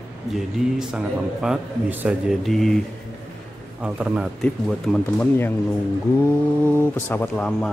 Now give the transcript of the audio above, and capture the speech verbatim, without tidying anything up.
Jadi sangat lengkap, bisa jadi alternatif buat teman-teman yang nunggu pesawat lama.